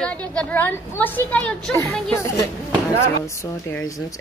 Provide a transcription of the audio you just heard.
As you all saw, there isn't